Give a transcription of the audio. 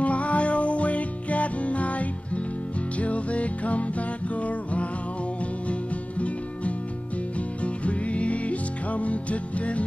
Lie awake at night till they come back around. Please come to dinner.